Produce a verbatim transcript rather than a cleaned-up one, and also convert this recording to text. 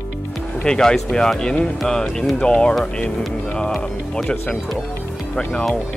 Okay guys, we are in uh, indoor in um, Orchard Central right now.